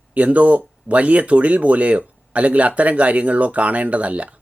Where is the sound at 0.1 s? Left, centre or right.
Right.